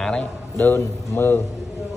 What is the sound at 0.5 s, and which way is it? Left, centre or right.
Speech, left.